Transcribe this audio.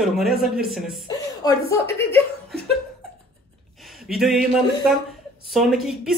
Yorumlara yazabilirsiniz. Orada sohbet ediyor. Video yayınlandıktan sonraki ilk bir